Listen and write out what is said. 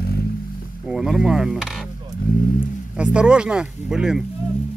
О, нормально. Осторожно, блин.